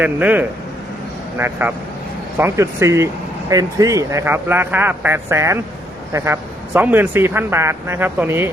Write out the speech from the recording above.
เนอร์ นะครับ 2.4 Entry นะครับ ราคา 800,000นะครับ24,000 บาทนะครับ ตัวนี้